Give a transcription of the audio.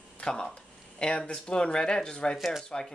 come up. And this blue and red edge is right there, so I can